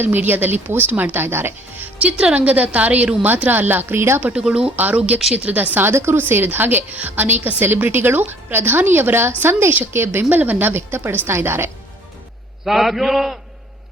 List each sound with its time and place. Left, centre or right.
0.0 s a woman's voice: right
1.2 s a woman's voice: right
2.0 s a woman's voice: right
4.2 s a woman's voice: right
5.9 s speech: right
6.1 s a woman's voice: right
10.2 s a woman's voice: right
12.6 s a man's voice: centre